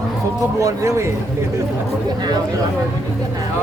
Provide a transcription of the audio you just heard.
สุดขบวนเลยเว้ย